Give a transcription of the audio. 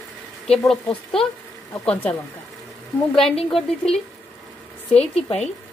କେବଳ ପୋସ୍ତ ଆଉ କଞ୍ଚା ଲଙ୍କା ମୁଁ ଗ୍ରାଇଣ୍ଡିଙ୍ଗ କରିଦେଇଥିଲି। ସେଇଥିପାଇଁ।